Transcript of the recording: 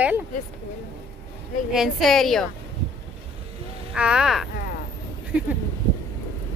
Escuela. ¿En serio? Ah.